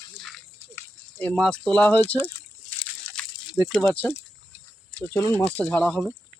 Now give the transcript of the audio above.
এই মাছ তোলা হয়েছে, দেখতে পাচ্ছেন। তো চলুন মাছটা ঝাড়া হবে।